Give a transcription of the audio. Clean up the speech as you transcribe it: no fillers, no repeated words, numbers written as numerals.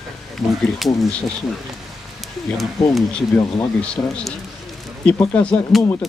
Мой греховный сосуд, я наполню тебя влагой страсти. И пока за окном этот